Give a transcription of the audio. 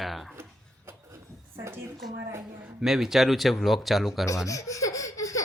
સચિત કુમાર આવી ગયા. મેં વિચાર્યું છે વ્લોગ ચાલુ કરવાનું.